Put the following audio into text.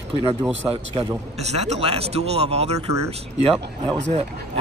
Completing our dual schedule. Is that the last duel of all their careers? Yep, that was it.